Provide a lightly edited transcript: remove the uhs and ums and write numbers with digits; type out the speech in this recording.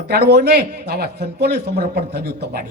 મટાડવો હોય ને તો આવા સંતોને સમર્પણ થયું તમારે.